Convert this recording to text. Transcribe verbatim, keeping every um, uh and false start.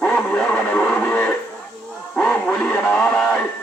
ஓம் யோகனர் உறுதியே, ஓம் ஒளியனானாய்.